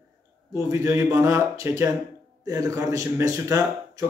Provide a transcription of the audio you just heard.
Bu videoyu bana çeken değerli kardeşim Mesut'a çok